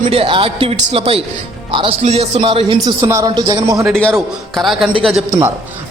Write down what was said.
Media యాక్టివిస్టులపై అరెస్టులు చేస్తున్నారు, హింసిస్తున్నారు అంటూ జగన్మోహన్ రెడ్డి గారు కరాఖండిగా చెప్తున్నారు.